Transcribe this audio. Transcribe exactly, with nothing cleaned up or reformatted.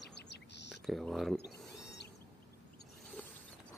Такий гарний.